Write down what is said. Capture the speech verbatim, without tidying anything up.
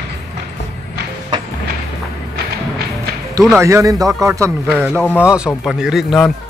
Tunah hianin darkar chanve la awm a, sawm pahnih rik nan.